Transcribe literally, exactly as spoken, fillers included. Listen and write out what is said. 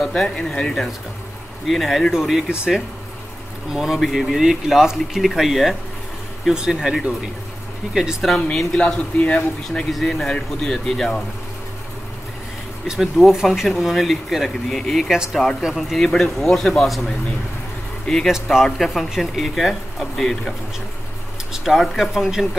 होता है इनहेरिटेंस का। ये इनहेरिट हो रही है किससे? Mono behaviour. ये क्लास लिखी लिखाई है कि उससे इनहेरिट हो रही है, ठीक है। जिस तरह मेन क्लास होती है वो किसी ना किसी से इनहेरिट खुद ही हो जाती है जावा में। इसमें दो फंक्शन उन्होंने लिख के रख दिए, एक है स्टार्ट का फंक्शन, ये बड़े गौर से बात समझनी है, एक है स्टार्ट का फंक्शन, एक है अपडेट का फंक्शन। स्टार्ट का फंक्शन।